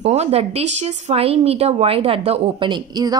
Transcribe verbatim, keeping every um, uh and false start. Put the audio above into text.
இப்போ the dish is five meter wide at the opening. இதுதான்.